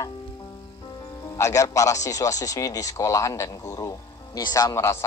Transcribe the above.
Agar para siswa-siswi di sekolahan dan guru bisa merasa.